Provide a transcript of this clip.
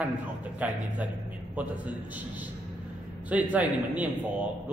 探讨的概念在里面，或者是气息。所以在你们念佛，如